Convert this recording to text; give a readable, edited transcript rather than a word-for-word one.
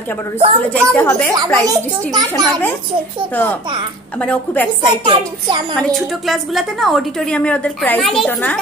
আবার ওর স্কুলে যাইতে হবে, প্রাইজ ডিস্ট্রিবিউশন হবে। তো মানে ও খুব এক্সাইটেড। মানে ছোট ক্লাসগুলোতে না অডিটোরিয়ামে ওদের প্রাইজ দিত না।